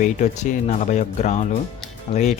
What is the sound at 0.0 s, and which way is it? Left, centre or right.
Speech, centre.